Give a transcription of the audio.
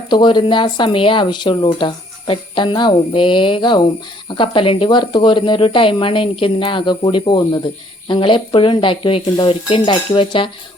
വറുത്ത് കോരുന്ന ആ സമയമേ ആവശ്യമുള്ളൂ കേട്ടോ. പെട്ടെന്നാവും, വേഗമാവും. ആ കപ്പലണ്ടി വറുത്ത് കോരുന്ന ഒരു ടൈമാണ് എനിക്കിതിനാകെ കൂടി പോകുന്നത്. ഞങ്ങളെപ്പോഴും ഉണ്ടാക്കി വയ്ക്കുന്നത്. ഒരിക്കൽ ഉണ്ടാക്കി വെച്ചാൽ.